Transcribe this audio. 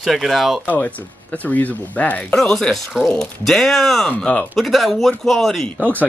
Check it out. Oh, that's a reusable bag. Oh no, it looks like a scroll. Damn! Oh. Look at that wood quality. That looks like